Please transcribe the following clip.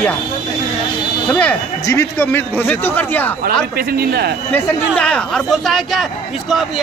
समझे? जीवित को मृत घोषित मृत्यु कर दिया। और अभी पेशेंट जिंदा है। पेशेंट जिंदा है और बोलता है क्या इसको अब।